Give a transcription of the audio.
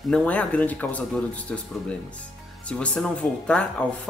Não é a grande causadora dos teus problemas. Se você não voltar ao